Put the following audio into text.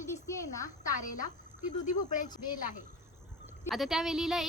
दिसतीये ना तारेला, ती दुधी भोपळ्याची वेल आहे. आता त्या वेलीला.